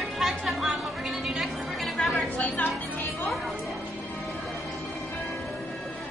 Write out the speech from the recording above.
Ketchup on. What we're gonna do next is we're gonna grab our cheese off the table.